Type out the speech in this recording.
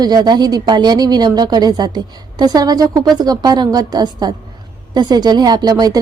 सुजाता ही दीपाली आणि विनम्रकडे जाते. तर सर्वांच्या खूपच गप्पा रंगत असतात. तर सेजल हे आपल्या मैत्रिणी.